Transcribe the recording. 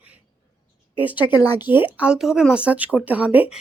পেস্টটাকে লাগিয়ে আলতোভাবে মাসাজ করতে হবে।